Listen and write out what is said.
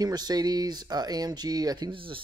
Mercedes AMG, I think this is a